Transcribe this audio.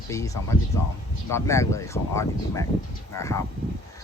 ปี 2012ล็อตแรกเลยของ All New Max นะครับ